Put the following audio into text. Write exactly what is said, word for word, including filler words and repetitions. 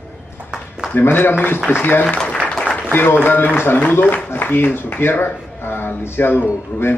De manera muy especial, quiero darle un saludo aquí en su tierra al licenciado Rubén.